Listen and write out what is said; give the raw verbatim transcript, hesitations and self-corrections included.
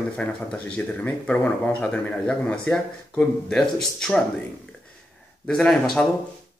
De Final Fantasy siete Remake, pero bueno, vamos a terminar ya, como decía, con Death Stranding. Desde el año pasado.